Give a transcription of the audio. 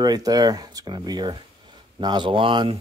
Right there, it's going to be your nozzle on.